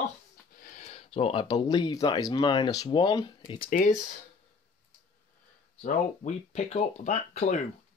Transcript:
So I believe that is -1. It is. So we pick up that clue.